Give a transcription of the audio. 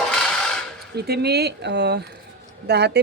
इथे मी 10 ते